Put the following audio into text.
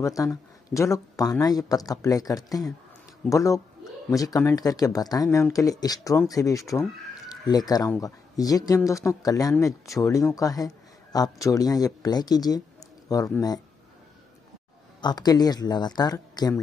बताना। जो लोग पाना ये पत्ता प्ले करते हैं वो लोग मुझे कमेंट करके बताएं, मैं उनके लिए स्ट्रॉन्ग से भी स्ट्रॉन्ग लेकर आऊँगा। ये गेम दोस्तों कल्याण में जोड़ियों का है, आप जोड़ियाँ ये प्ले कीजिए और मैं आपके लिए लगातार गेम।